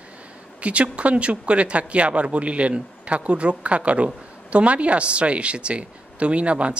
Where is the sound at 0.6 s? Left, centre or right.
Right.